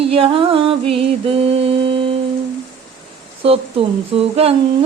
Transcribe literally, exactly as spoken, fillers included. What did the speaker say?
യാവിത്. സ്വത്തും സുഖ.